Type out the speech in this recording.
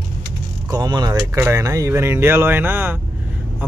Common అది ఎక్కడైనా, even ఇండియాలో అయినా.